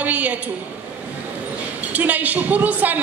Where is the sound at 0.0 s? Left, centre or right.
Centre.